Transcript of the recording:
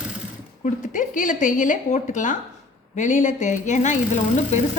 கொடுத்துட்டு கீழே தையலே போட்டுக்கலாம். வெளியில் ஏன்னா இதில் ஒன்றும் பெருசாக.